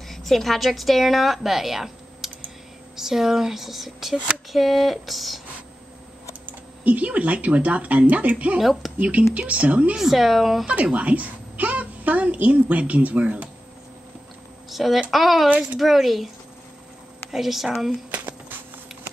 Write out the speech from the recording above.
St. Patrick's Day or not, but yeah. So, there's a certificate. If you would like to adopt another pet, nope, you can do so now. So, otherwise, have fun in Webkinz World. So there, oh, there's Brody. I just saw him.